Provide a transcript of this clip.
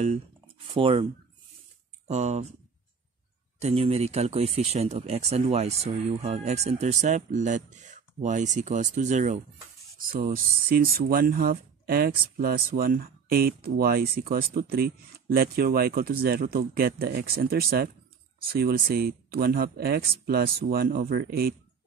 Form of the numerical coefficient of x and y. So you have x-intercept, let y is equals to 0. So since 1/2 x plus 1/8 y is equals to 3, let your y equal to 0 to get the x-intercept. So you will say 1/2 x plus 1 over 8.